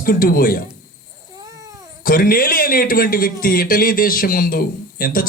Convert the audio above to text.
చేసుకుంటూ పోయాం. కొర్నేలి అనేటువంటి వ్యక్తి ఇటలీ దేశమందు ఎంత